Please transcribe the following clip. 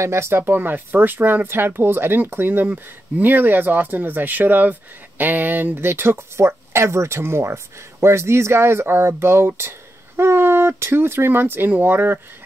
I messed up on my first round of tadpoles. I didn't clean them nearly as often as I should have, and they took forever to morph. Whereas these guys are about 2-3 months in water,